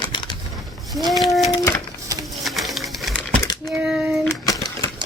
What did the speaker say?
Yan. Yan.